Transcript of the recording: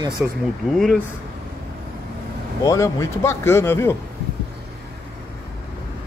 Essas molduras. Olha, muito bacana, viu?